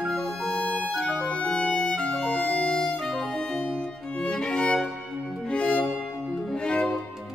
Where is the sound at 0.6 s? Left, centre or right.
Left.